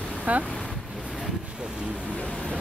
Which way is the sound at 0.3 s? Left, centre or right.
Right.